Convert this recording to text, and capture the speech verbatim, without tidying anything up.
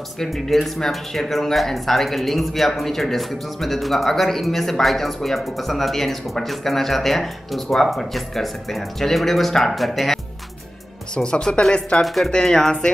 उसके डिटेल्स मैं आपसे शेयर करूंगा एंड सारे के लिंक्स भी आपको नीचे डिस्क्रिप्शन में दे दूंगा। अगर इनमें से बाई चांस कोई आपको पसंद आती है एंड इसको परचेस करना चाहते हैं तो उसको आप परचेस कर सकते हैं। तो चलिए वीडियो को स्टार्ट करते हैं। सो, सबसे पहले स्टार्ट करते हैं यहाँ से।